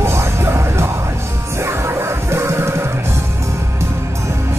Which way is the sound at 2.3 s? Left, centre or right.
Right.